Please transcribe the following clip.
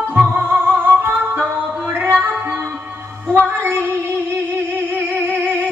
ขอตอบรับ วลี